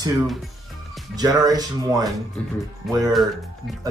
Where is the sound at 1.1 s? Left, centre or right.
Right.